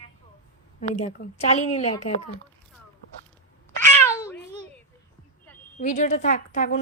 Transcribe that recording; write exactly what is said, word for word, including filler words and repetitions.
ওই দেখো, চালিয়ে নিল একা একা। ভিডিওটা থাক থাকুন।